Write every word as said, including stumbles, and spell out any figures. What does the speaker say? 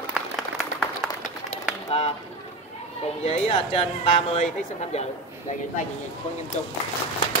Và cùng với trên ba mươi thí sinh tham dự, đề nghị tay nhiệt Quân Nhân Trung.